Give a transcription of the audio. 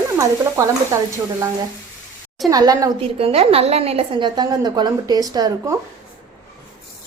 நம்ம அதுக்குள்ளே குழம்பு தாளிச்சு விடலாங்க. நல்லெண்ணெய் ஊற்றிருக்கோங்க. நல்லெண்ணெயில் செஞ்சால் தாங்க அந்த குழம்பு டேஸ்ட்டாக இருக்கும்.